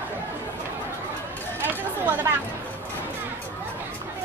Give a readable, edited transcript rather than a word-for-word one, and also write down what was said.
哎，这个是我的吧？